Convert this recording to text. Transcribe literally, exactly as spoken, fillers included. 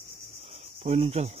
Poin muncul.